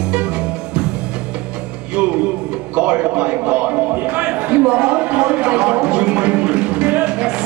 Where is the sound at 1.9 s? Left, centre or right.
Right.